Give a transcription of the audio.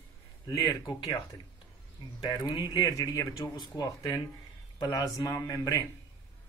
Layer को क्या आखदे न? बैरूनी लेयर जेह्ड़ी ऐ बच्चों, उसको आखदे न प्लाज्मा मेम्ब्रेन।